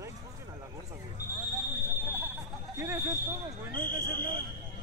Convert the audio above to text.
Expulsen a la gorda, güey. Quiere hacer todo, güey, no hay que hacer nada.